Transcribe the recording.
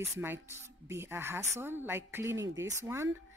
This might be a hassle, like cleaning this one.